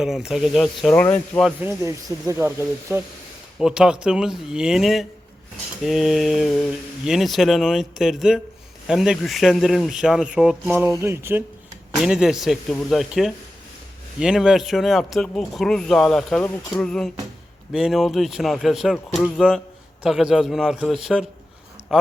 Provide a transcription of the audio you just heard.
Takacağız. Solenoid valfini değiştirdik arkadaşlar. O taktığımız yeni solenoidlerdi. Hem de güçlendirilmiş, yani soğutmalı olduğu için yeni destekli buradaki. Yeni versiyonu yaptık. Bu Cruise'la alakalı. Bu Cruise'un beyni olduğu için arkadaşlar, Cruise'da takacağız bunu arkadaşlar.